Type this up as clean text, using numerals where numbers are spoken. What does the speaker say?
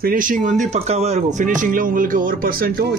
Finishing வந்து பக்காவாக இருக்கும். ஃபினிஷிங்கில் உங்களுக்கு 1%.